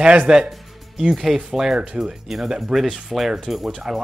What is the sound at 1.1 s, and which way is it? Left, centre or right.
Speech, centre.